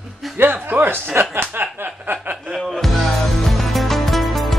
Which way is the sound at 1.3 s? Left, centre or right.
Right.